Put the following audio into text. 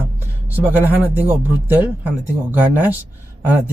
Sebab kalau hang nak tengok brutal, hang nak tengok ganas, hang nak.